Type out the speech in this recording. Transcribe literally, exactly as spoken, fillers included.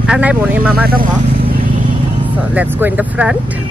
आरो नायबावनि मा मा दङ। So let's go in the front.